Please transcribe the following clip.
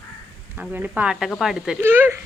നമുക്ക് വേണ്ടി പാട്ടൊക്കെ പാടിത്തരും.